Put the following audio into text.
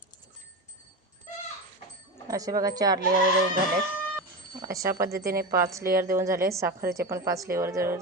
असे बघा 4 लेअर देऊन झाले. अशा पद्धतीने 5 लेअर देऊन झाले. साखरेचे पण 5 लेअर.